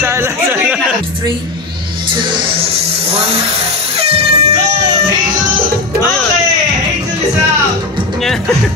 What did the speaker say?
Sala, sala. 3, 2, 1. Go! Angel! Okay! Angel is out!